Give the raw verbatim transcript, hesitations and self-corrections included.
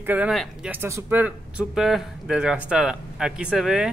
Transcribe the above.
La cadena ya está súper, súper desgastada. Aquí se ve.